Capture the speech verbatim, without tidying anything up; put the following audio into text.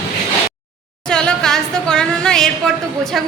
চলো, কাজ তো করানো না, এরপর তো গোছা।